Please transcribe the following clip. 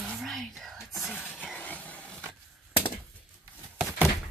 All right, let's see.